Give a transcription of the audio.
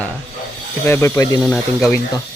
If ever pwede na natin gawin to.